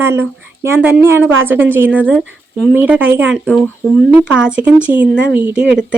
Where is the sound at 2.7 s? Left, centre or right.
Centre.